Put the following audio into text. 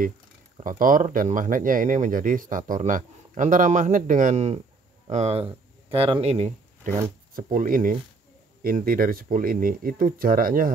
rotor dan magnetnya ini menjadi stator. Nah, antara magnet dengan current ini, dengan spool ini, inti dari spool ini, itu jaraknya